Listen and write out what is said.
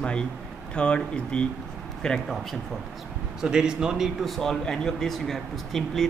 My third is the correct option for this. So there is no need to solve any of this. You have to simply